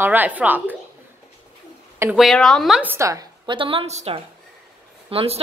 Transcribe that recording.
Alright, frog. And where are monster? Where the monster? Monster.